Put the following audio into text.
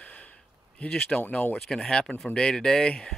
You just don't know what's going to happen from day to day.